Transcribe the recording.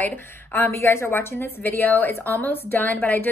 You guys are watching this video. It's almost done, but I did